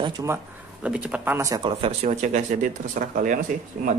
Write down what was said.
Cuma lebih cepat panas ya kalau versio C guys. Jadi terserah kalian sih, cuma.